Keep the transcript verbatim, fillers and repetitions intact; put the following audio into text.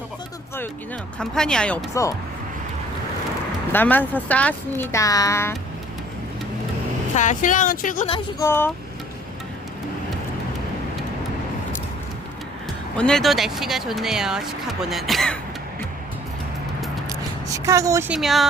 없어졌어. 여기는 간판이 아예 없어. 남아서 쌓았습니다. 자, 신랑은 출근하시고. 오늘도 날씨가 좋네요. 시카고는. 시카고 오시면.